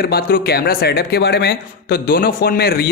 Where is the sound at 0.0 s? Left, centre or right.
Left.